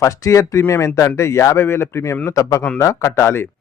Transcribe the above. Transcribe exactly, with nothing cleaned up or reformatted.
First year premium ఎంత అంటే యాభై వేల ప్రీమియంను తప్పకుండా కట్టాలి.